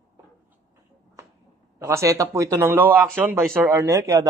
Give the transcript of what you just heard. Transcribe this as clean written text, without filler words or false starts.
Nakaset up po ito ng low action by Sir Arnel, kaya